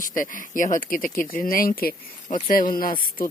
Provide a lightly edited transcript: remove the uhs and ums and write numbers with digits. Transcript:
Бачите, ягодки такі длинненькі. Оце у нас тут.